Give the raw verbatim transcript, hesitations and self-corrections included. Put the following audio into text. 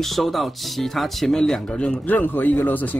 收到其他前面两个任任何一个垃圾信。